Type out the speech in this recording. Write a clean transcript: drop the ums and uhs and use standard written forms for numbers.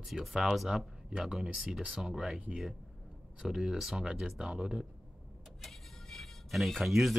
To your files app, you are going to see the song right here. So this is the song I just downloaded, and then you can use